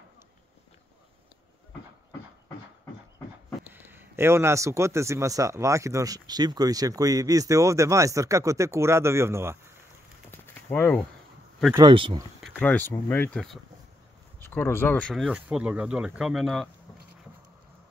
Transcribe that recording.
Evo nas u Kotezima sa Vahidom Šipkovićem, koji vi ste ovde majstor, kako teku radovi obnova? Pa evo, pri kraju smo, mejte, skoro završen, još podloga dole kamena.